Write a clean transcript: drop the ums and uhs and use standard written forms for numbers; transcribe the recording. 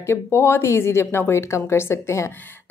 के बहुत ही ईजीली अपना वेट कम कर सकते हैं।